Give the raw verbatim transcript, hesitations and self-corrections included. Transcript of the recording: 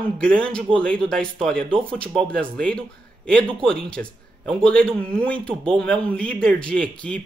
Um grande goleiro da história do futebol brasileiro e do Corinthians. É um goleiro muito bom, é um líder de equipe.